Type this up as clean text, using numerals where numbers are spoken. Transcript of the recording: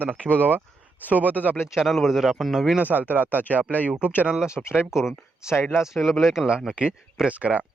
नक्की बघावा. सोबतच आपल्या चॅनलवर जर आपण नवीन असाल तर आताच्या आपल्या यूट्यूब चॅनलला सबस्क्राईब करून साईडला असलेल्या बेल आयकॉनला नक्की प्रेस करा.